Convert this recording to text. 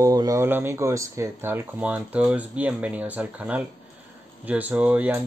Hola, hola amigos, ¿qué tal? ¿Cómo van todos? Bienvenidos al canal. Yo soy Andy.